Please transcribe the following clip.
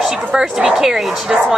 She prefers to be carried. She just